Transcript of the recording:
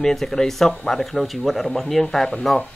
មានសេចក្តីសុខបាទនៅក្នុងជីវិតរបស់នាងតែប៉ុណ្ណោះ។